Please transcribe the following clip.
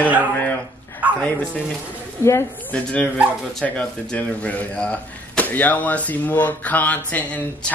Real. Can they even see me? Yes. The Gender Reveal. Go check out the Gender Reveal, y'all. If y'all want to see more content and